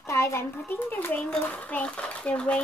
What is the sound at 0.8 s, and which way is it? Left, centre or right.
A child's voice, left.